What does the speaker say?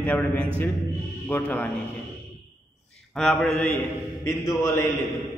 આપણે પેન્સિલ ગોઠવવાની છે. હવે આપણે જોઈએ, બિંદુ ઓ લઈ લીધું.